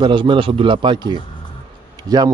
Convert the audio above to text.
Περασμένα στο ντουλαπάκι. Γεια μου.